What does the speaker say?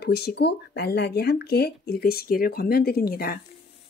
보시고 말라기 함께 읽으시기를 권면드립니다.